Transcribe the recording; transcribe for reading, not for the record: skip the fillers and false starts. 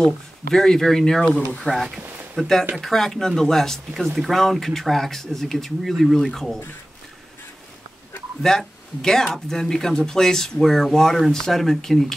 Very, very narrow little crack, but that a crack nonetheless, because the ground contracts as it gets really, really cold. That gap then becomes a place where water and sediment can